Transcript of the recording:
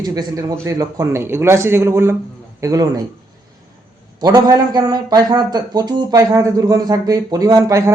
কিছু পেশেন্টের মধ্যে লক্ষণ নেই। এগুলো আছে যেগুলো বললাম, এগুলোও নেই। পডোফাইলাম কেন নয়? পায়খানা, প্রচুর পায়খানাতে দুর্গন্ধ থাকবে, পরিমাণ পায়খানা।